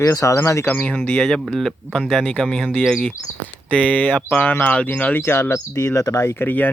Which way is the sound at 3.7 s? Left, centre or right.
Left.